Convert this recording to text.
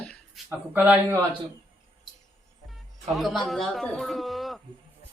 ఆ కుక్క తాగింది కావచ్చు. కుక్క మందు తాగుతుందా?